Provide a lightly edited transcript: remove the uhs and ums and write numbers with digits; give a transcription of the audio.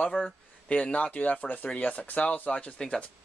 However, they did not do that for the 3DS XL, so I just think that's